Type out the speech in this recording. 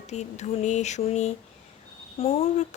ধ্বনি শুনি। মোর।